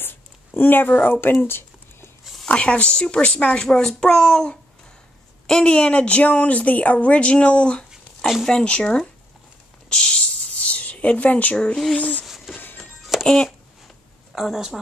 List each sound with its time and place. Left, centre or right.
0.0 s a sound: left
2.4 s speech: left
3.6 s a child's voice: centre
9.8 s a sound: centre
11.5 s a child's voice: centre
12.0 s speech: left
12.5 s music: left
13.2 s a sound: centre
14.3 s a woman's voice: centre